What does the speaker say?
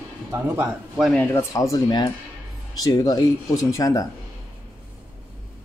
挡油板外面这个槽子里面是有一个 O 型圈的。